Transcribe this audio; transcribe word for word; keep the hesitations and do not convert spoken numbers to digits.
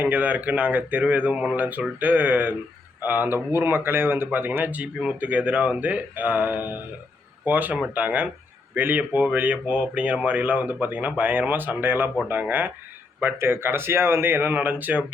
இங்கே தான் இருக்குது, நாங்கள் தெரு எதுவும் பண்ணலன்னு சொல்லிட்டு அந்த ஊர் மக்களே வந்து பார்த்திங்கன்னா ஜிபி முத்துக்கு எதிராக வந்து கோஷமிட்டாங்க. வெளியே போ, வெளியே போ அப்படிங்கிற மாதிரியெல்லாம் வந்து பார்த்திங்கன்னா பயங்கரமாக சண்டையெல்லாம் போட்டாங்க. பட்டு கடைசியாக வந்து என்ன நடந்துச்சு.